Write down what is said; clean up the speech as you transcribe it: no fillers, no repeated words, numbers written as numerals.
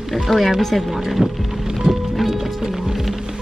Oh yeah, we said water. Let me get the water.